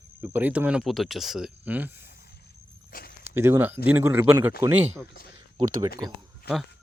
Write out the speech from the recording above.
విపరీతమైన పూత వచ్చేస్తుంది. ఇది కూడా దీనికి కూడా రిబ్బన్ కట్టుకొని గుర్తుపెట్టుకో.